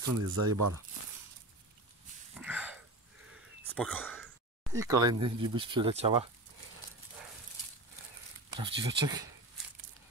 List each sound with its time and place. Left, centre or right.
0.0 s speech: right
2.3 s a sound: centre
3.7 s speech: centre
4.7 s speech: centre
8.5 s speech: centre